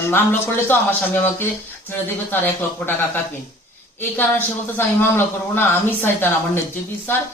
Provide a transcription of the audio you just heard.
মামলা করলে তো আমার স্বামী আমাকে ছেড়ে দেবে, তার 1 লক্ষ টাকা কাপিন। এই কারণে সে বলতেছে আমি মামলা করবো না, আমি চাই তার আমার ন্যায্য বিচার।